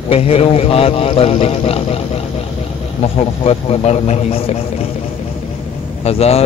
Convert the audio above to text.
पहरों हाथ पर लिखना, मोहब्बत मर नहीं सकती। हजार।